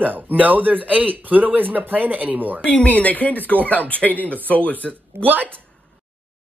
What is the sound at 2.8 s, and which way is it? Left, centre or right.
Speech, left.